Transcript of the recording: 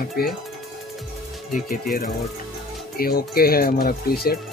पे देखिए तेरा होट ये ओके है हमारा प्रीसेट।